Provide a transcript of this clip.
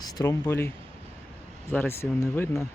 Стромболі. Зараз його не видно.